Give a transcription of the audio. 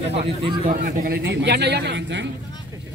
Dari tim Tornado kali ini masih ancang-ancang.